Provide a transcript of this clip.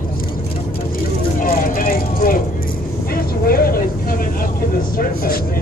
Oh, nice fluke. This whale is coming up to the surface.